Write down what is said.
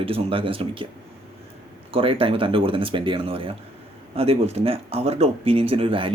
സ്വന്തമാക്കാൻ ശ്രമിക്കുക. കുറേ ടൈം തന്റെ കൂടെ തന്നെ സ്പെൻഡ് ചെയ്യണമെന്ന് പറയുക. അതേപോലെ തന്നെ അവരുടെ ഒപ്പീനിയൻസിന് ഒരു വാല്യൂ.